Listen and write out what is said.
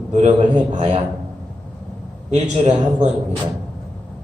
노력을 해봐야 일주일에 한 번입니다.